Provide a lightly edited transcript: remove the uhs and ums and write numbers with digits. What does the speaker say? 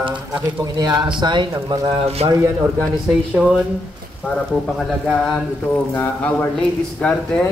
Akin pong inia-assign ang mga Marian organization para po pangalagaan itong Our Lady's Garden.